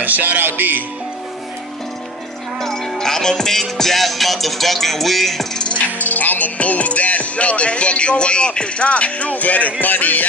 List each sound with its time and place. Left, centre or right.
0.0 s music: right
2.6 s music: centre
5.6 s music: left
5.9 s music: left